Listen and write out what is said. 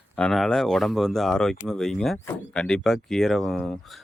அதனால் உடம்ப வந்து ஆரோக்கியமாக வைங்க. கண்டிப்பாக கீரை.